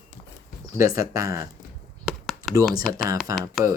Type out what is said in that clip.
The Star ดวงชะตาฟ้าเปิด